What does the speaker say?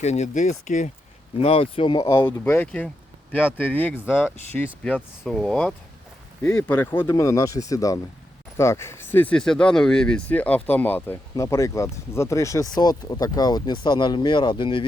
Диски на цьому аутбекі. П'ятий рік за 6500. І переходимо на наші седани. Так, всі ці седани, уявіть, всі автомати. Наприклад, за 3600 отака от Nissan Almera 1.8.